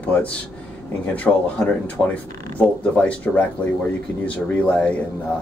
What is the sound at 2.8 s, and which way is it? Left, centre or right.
Speech, centre.